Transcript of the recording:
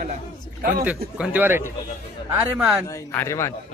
कोणती कोणती व्हरायटी? अरे मान. अरे मान.